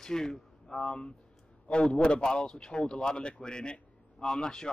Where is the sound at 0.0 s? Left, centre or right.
Centre.